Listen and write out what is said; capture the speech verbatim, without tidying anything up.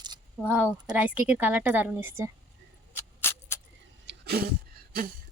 Wow, rice কেকের কালারটা দারুণ এসছে।